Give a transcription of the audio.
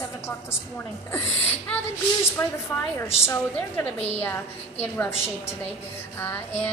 7 o'clock this morning, having beers by the fire, so they're going to be in rough shape today. And